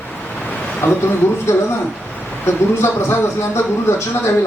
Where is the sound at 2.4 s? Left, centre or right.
Left.